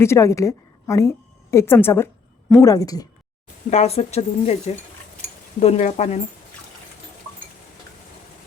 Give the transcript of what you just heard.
तुरीची डाळ घेतली आणि एक चमचाभर मूग डाळ घेतली. डाळ स्वच्छ धुवून घ्यायचे दोन वेळा पाण्यानं.